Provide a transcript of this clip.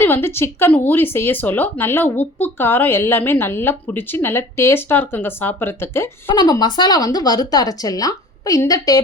வந்து சிக்கன் ஊறி செய்ய சொல்ல நல்லா உப்பு காரம் எல்லாமே நல்லா பிடிச்சி நல்லா டேஸ்ட்டாக இருக்குங்க சாப்பிட்றதுக்கு. இப்போ நம்ம மசாலா வந்து வறுத்து அரைச்சிடலாம். இப்போ இந்த.